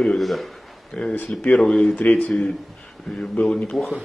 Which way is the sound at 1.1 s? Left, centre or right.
Left.